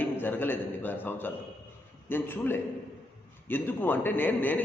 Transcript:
ఏం జరగలేదండి 16 సంవత్సరాలు నేను చూడలే. ఎందుకు అంటే నేను